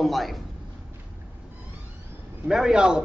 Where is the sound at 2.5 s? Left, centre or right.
Centre.